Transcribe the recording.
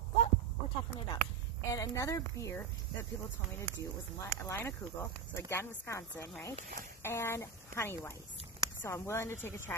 But we're toughing it out. And another beer that people told me to do was Leinenkugel, so again, Wisconsin, right? And Honey Weiss. So I'm willing to take a try.